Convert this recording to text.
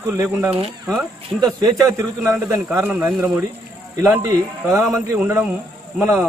లేకుండాను ఇంత స్వేచ్ఛగా తిరుగుతున్నారంటే దానికి కారణం నరేంద్ర మోడీ. ఇలాంటి ప్రధానమంత్రి ఉండడం మన.